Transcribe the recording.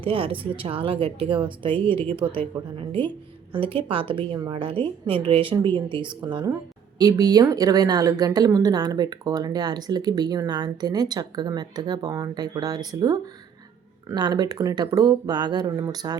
అయితే అరిసెలు చాలా గట్టిగా వస్తాయి, ఇరిగిపోతాయి కూడానండి. అందుకే పాత బియ్యం వాడాలి. నేను రేషన్ బియ్యం తీసుకున్నాను. ఈ బియ్యం 24 గంటల ముందు నానబెట్టుకోవాలండి. అరిసెలకి బియ్యం నానితేనే చక్కగా మెత్తగా బాగుంటాయి కూడా అరిసెలు. నానబెట్టుకునేటప్పుడు బాగా 2-3 సార్లు.